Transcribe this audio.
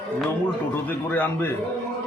তৃণমূল টোটোতে করে আনবে।